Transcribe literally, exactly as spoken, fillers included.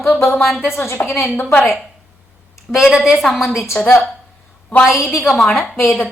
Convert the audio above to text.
ബഹുമാനത്തെ സൂചിപ്പിക്കുന്ന എന്തും പറയാം. വേദത്തെ സംബന്ധിച്ചത് വൈദികമാണ് വേദ.